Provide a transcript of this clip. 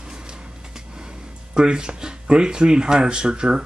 Grade 3 and higher searcher.